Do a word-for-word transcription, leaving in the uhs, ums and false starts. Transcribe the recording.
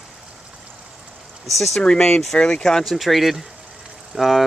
The system remained fairly concentrated. Uh,